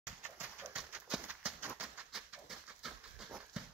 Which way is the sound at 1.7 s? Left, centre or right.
Centre.